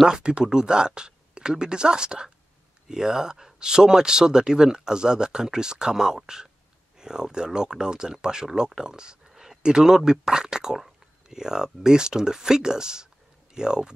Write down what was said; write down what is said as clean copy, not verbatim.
Enough people do that, it will be disaster. Yeah, so much so that even as other countries come out, of their lockdowns and partial lockdowns, it will not be practical, yeah, based on the figures, yeah, of